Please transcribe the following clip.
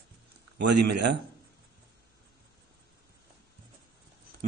وادي مرآة.